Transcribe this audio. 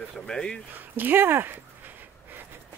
It's a maze? Yeah.